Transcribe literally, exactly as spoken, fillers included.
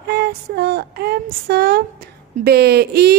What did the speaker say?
S E M sem, B I.